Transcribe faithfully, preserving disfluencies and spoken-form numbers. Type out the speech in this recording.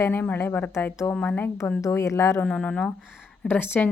ಮಳೆ ಬರ್ತಾಯಿತ್ತು. ಮನೆಗೆ ಬಂದು ಎಲ್ಲರೂ ಡ್ರೆಸ್ ಚೇಂಜ್.